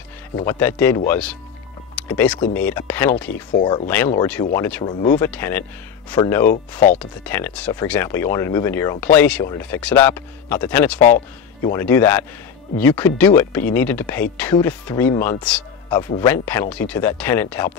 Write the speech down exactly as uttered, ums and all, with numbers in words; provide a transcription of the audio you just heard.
And what that did was it basically made a penalty for landlords who wanted to remove a tenant for no fault of the tenant. So for example, you wanted to move into your own place, you wanted to fix it up, not the tenant's fault, you want to do that. You could do it, but you needed to pay two to three months of rent penalty to that tenant to help.